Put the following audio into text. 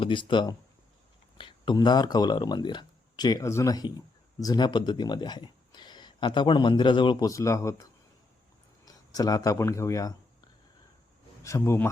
दिसतं टुमदार कौलारू मंदिर, जे अजूनही जुन्या पद्धतीमध्ये आहे. आता आपण मंदिराजवळ पोचलो आहोत. चला, आता आपण घेऊया शंभू.